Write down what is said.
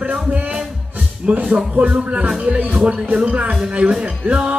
ร้องเพลง มึงสองคนรูปร่างนี้แล้วอีกคนนึงจะรูปร่างยังไงวะเนี่ย รอ